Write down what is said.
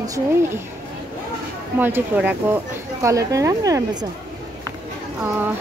है। मल्टिफ्लोराको कलर पनि राम्रो राम्रो छ।